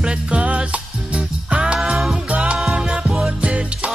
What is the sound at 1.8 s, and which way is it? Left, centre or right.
Music, centre.